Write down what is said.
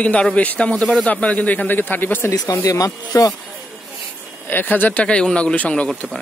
কিন্তু আরো বেশি দাম হতে পারে। তো আপনারা কিন্তু এখান থেকে 30% ডিসকাউন্ট দিয়ে মাত্র 1000 টাকায় ওড়নাগুলি সংগ্রহ করতে পারেন।